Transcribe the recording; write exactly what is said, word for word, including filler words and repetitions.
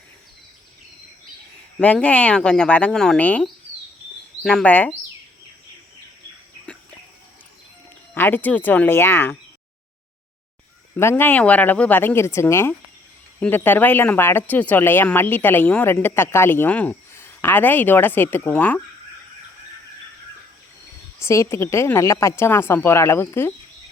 வெங்காயம் கொஞ்சம் வதங்கினோடனே நம்ம அடித்து வச்சோம் இல்லையா, வெங்காயம் ஓரளவு வதங்கிருச்சுங்க. இந்த தருவாயில் நம்ம அடைச்சி வச்சோம் இல்லையா மல்லித்தழையும் ரெண்டு தக்காளியும், அதை இதோட சேர்த்துக்குவோம். சேர்த்துக்கிட்டு நல்லா பச்சை வாசம் போகிற அளவுக்கு.